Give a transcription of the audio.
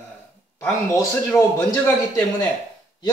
방 모서리로 먼저 가기 때문에.